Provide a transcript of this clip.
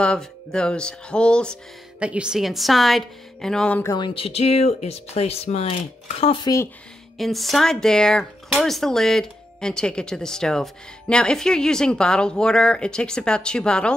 Above those holes that you see inside. And all I'm going to do is place my coffee inside there, close the lid, and take it to the stove. Now, if you're using bottled water, it takes about 2 bottles.